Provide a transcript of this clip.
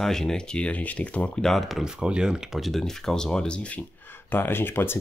Né, que a gente tem que tomar cuidado para não ficar olhando, que pode danificar os olhos, enfim. Tá? A gente pode